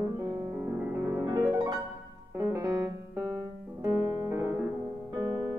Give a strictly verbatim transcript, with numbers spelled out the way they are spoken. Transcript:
(no speech)